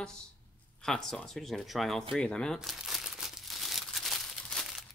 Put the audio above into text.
Hot sauce. We're just going to try all three of them out.